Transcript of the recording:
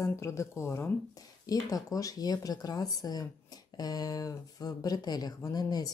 Центру декору. І також є прикраси в бретелях. Вони не